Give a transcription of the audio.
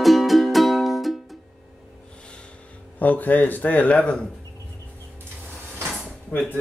Okay, it's day 11 with